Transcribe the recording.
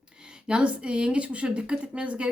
Yalnız yengeç burçları dikkat etmeniz gereken